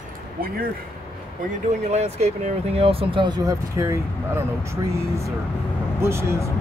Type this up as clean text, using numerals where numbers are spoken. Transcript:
When you're doing your landscape and everything else, sometimes you'll have to carry, I don't know, trees or bushes.